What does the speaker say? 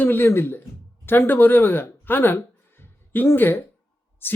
இல்லைன்னு இல்லை, ரெண்டும் ஒரே வகை. ஆனால் இங்கே.